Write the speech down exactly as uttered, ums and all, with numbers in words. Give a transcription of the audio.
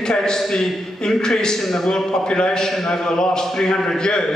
Indicates the increase in the world population over the last three hundred years.